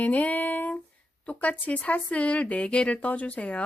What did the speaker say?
똑같이 사슬 4개를 떠주세요.